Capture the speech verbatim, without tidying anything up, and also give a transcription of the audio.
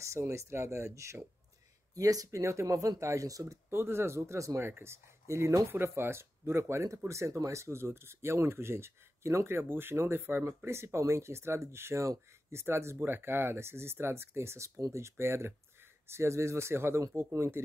Na estrada de chão. E esse pneu tem uma vantagem sobre todas as outras marcas. Ele não fura fácil, dura quarenta por cento mais que os outros e é o único, gente, que não cria bucho, não deforma, principalmente em estrada de chão, estrada esburacada, essas estradas que tem essas pontas de pedra. Se às vezes você roda um pouco no interior.